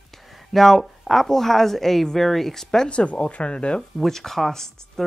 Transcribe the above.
Now, Apple has a very expensive alternative, which costs